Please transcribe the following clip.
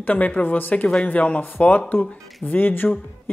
E também para você que vai enviar uma foto, vídeo e